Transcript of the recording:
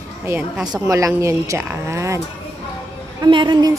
Ayan, pasok mo lang yan dyan. Ah, meron din.